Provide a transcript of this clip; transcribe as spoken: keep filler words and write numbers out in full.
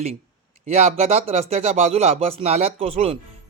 या अपघातात रस्त्याच्या बाजूला बस नाल्यात कोसळून.